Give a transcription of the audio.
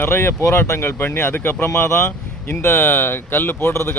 நிறைய போராட்டங்கள் பண்ணி அதுக்கப்புறமா தான் இந்த கல் போடுறதுக்கு.